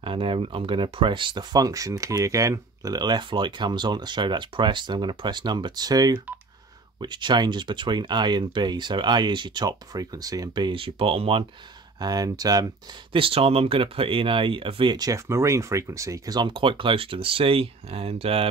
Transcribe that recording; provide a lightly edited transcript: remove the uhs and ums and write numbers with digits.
And then I'm going to press the function key again. The little F light comes on to show that's pressed. And I'm going to press number 2, which changes between A and B. So A is your top frequency and B is your bottom one. And this time I'm going to put in a VHF marine frequency because I'm quite close to the sea, and